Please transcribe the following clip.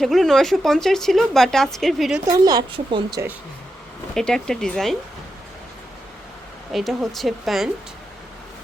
এগুলো 950 ছিল, বাট আজকের ভিডিওতে অনলি 850। এটা একটা ডিজাইন, এটা হচ্ছে প্যান্ট।